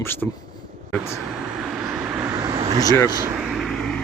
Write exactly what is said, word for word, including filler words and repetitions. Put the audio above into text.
Yapmıştım. Evet. Gücer.